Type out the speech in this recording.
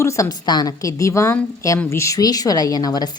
ಸಂಸ್ಥಾನಕ್ಕೆ Diwan M. ವಿಶ್ವೇಶ್ವರಯ್ಯನವರ.